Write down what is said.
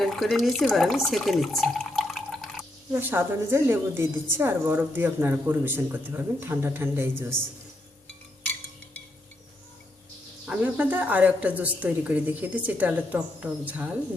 করে নিয়েছি, এবার আমি সেঁকে নিচ্ছি। এবার স্বাদ অনুযায়ী লেবু দিয়ে দিচ্ছি, আর বরফ দিয়ে আপনারা পরিবেশন করতে পারবেন ঠান্ডা ঠান্ডা এই জুস। আমি আপনাদের আরও একটা জুস তৈরি করে দেখিয়ে দিচ্ছি। এটা হলো টক টক ঝাল।